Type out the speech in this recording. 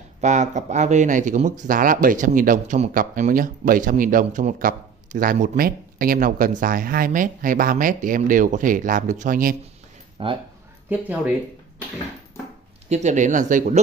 Và cặp AV này thì có mức giá là 700.000 đồng cho một cặp anh em nhé, 700.000 đồng cho một cặp dài 1 m. Anh em nào cần dài 2 m hay 3 m thì em đều có thể làm được cho anh em. Đấy. Tiếp theo đến là dây của Đức.